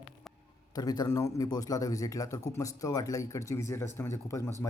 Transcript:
तर मित्रांनो, मी पोहोचलो आता व्हिजिटला. तर खूप मस्त वाटलं. इकडची व्हिजिट असते म्हणजे खूपच मस्त.